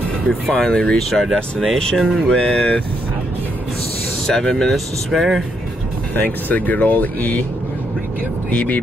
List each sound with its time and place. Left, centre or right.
0.3 s speech: centre
4.3 s speech: centre
6.1 s speech: left
8.5 s speech: left